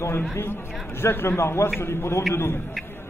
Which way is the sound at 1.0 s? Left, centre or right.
Left.